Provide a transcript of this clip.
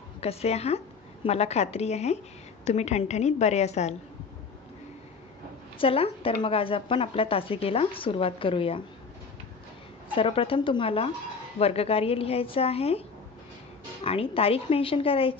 कसे आहात? मला खात्री आहे तुम्ही ठणठणीत बरे असाल. चला तर मग आज आपण आपल्या तासिकेला सुरुवात करूया. सर्वप्रथम तुम्हाला वर्गकार्य लिहायचं आहे आणि तारीख मेन्शन करायची.